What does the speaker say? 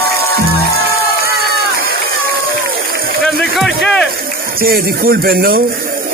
¡Grande Jorge! Sí, disculpen, ¿no?